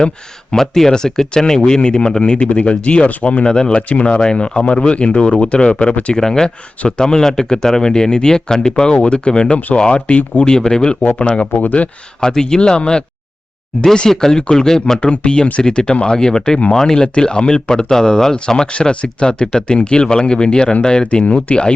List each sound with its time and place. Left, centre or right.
0.5 s speech: centre; by 4.2 s left
4.2 s speech: left
6.1 s speech: centre; by 10.5 s left
10.5 s speech: centre
11.2 s speech: left
12.2 s speech: centre
14.1 s speech: centre
15.0 s speech: left